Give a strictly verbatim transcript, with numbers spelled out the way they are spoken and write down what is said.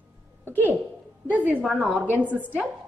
Okay, this is one organ system.